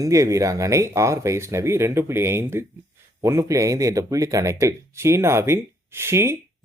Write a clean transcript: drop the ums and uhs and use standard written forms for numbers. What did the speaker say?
இந்திய வீராங்கனை ஆர் வைஷ்ணவி 2.5 1.5 என்ற புள்ளி கணக்கில் சீனாவின் ஷி.